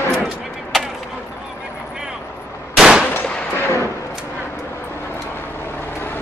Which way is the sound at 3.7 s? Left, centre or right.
Left.